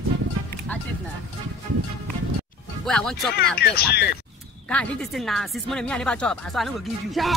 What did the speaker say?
I take now. Boy, I want chop now, beg, I beg. Guy, leave this thing now. Since morning, me I never chop, so I no go give you.